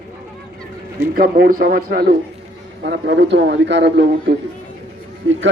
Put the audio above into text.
ఇంకా 3 సంవత్సరాలు మన ప్రభుత్వం అధికారంలో ఉంటుంది. ఇక్కడ.